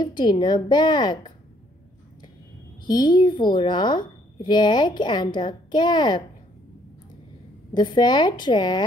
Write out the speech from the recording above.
In a bag. He wore a rag and a cap. The fat rat.